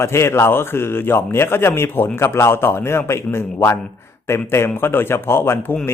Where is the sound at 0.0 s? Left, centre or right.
Left.